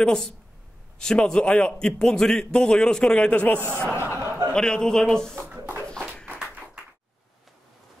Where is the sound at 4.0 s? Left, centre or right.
Right.